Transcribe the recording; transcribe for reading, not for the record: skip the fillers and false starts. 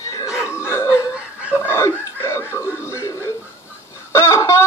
I can't believe it.